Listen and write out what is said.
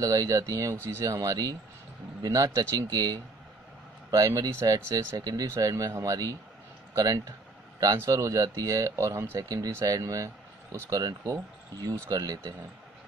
लगाई जाती हैं, उसी से हमारी बिना टचिंग के प्राइमरी साइड से सेकेंडरी साइड में हमारी करंट ट्रांसफ़र हो जाती है और हम सेकेंडरी साइड में उस करंट को यूज़ कर लेते हैं।